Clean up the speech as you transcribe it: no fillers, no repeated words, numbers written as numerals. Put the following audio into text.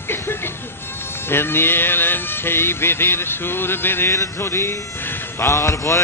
নিয়ে এলেন সেই বেদের সুর, বেদের ধ্বনি। তারপরে।